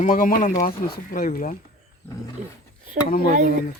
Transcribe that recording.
மகமான அந்த வாசனை சூப்பராக இருக்குல்ல? பனம்பழம்.